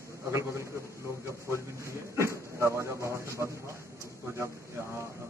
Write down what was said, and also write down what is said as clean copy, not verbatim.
अगल बगल के लोग जब खोजबीन किए, दरवाजा बाहर से बंद था, उसको जब यहाँ।